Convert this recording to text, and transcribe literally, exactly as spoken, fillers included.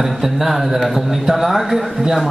Trentennale della comunità L A G. Diamo